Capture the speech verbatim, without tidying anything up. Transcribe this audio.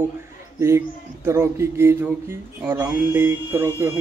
एक तरह की गेज होगी और राउंड एक तरह के।